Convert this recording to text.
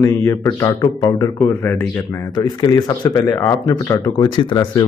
ये potato powder को ready करना है। तो इसके लिए सबसे पहले आपने पोटैटो को अच्छी तरह से